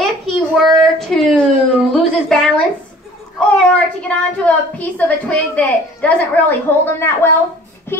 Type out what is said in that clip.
If he were to lose his balance or to get onto a piece of a twig that doesn't really hold him that well, he